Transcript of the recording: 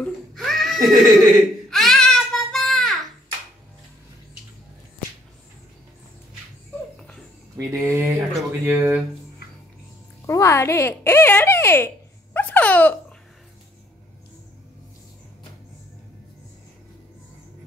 Ah, Papa. Bidik, aku bekerja. Keluar, adik. Eh, adik. Masuk.